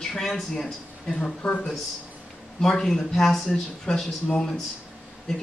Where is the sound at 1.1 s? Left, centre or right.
Left.